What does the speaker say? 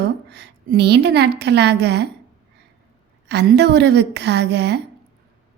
நீண்ட நாட்களாக அந்த உறவுக்காக.